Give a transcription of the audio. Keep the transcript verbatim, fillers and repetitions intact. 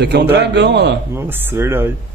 Aqui é um dragão, olha lá. Nossa, verdade.